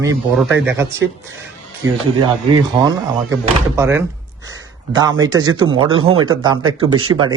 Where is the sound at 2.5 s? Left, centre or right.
Centre.